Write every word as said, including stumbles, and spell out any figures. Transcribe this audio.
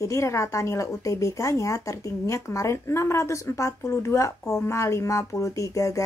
Jadi rata nilai U T B K-nya tertingginya kemarin enam ratus empat puluh dua koma lima tiga guys.